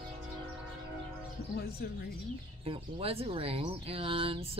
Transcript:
It was a ring. It was a ring, and so.